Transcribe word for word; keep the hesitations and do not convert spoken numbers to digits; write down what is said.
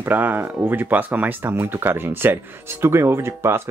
Comprar ovo de Páscoa, mas tá muito caro, gente. Sério, se tu ganhou ovo de Páscoa,